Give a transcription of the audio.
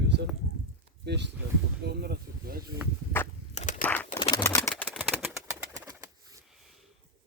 Diyorsan 5 lira topla, onlara topla. Hacı.